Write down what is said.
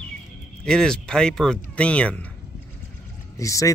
It is paper thin. You see